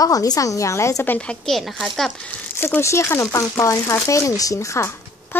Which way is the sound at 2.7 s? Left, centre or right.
Left.